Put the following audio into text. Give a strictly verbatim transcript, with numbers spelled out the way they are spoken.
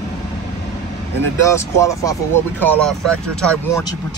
And it does qualify for what we call our factory type warranty protection.